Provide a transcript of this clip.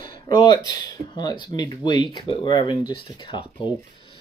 Right, well, it's midweek, but we're having just a couple.